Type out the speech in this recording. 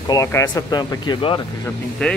Colocar essa tampa aqui agora, que eu já pintei.